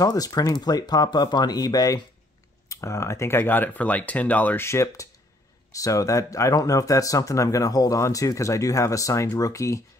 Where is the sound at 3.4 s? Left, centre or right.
Left.